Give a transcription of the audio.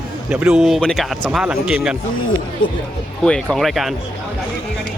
เดี๋ยวไปดูบรรยากาศสัมภาษณ์หลังเกมกัน คู่เอกของรายการ